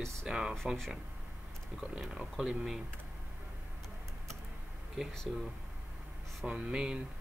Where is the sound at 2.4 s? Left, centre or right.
Centre.